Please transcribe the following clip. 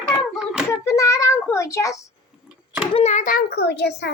Bu çöpü nereden koyacağız? Çöpü nereden koyacağız?